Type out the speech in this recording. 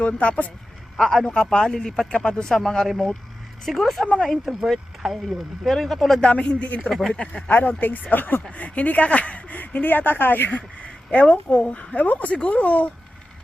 Tapos, aano ka pa, lilipat ka pa doon sa mga remote. Siguro sa mga introvert, kaya yun. Pero yung katulad namin, hindi introvert, I don't think so. Hindi yata kaya. Ewan ko. Ewan ko siguro.